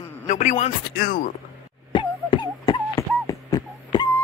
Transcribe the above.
Nobody wants to.